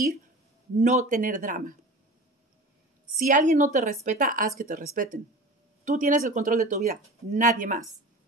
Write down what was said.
No tener drama. Si alguien no te respeta, haz que te respeten. Tú tienes el control de tu vida, nadie más.